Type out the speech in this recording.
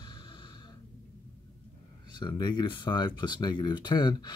So negative 5 plus negative 10.